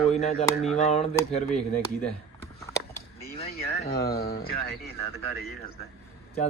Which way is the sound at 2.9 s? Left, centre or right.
Centre.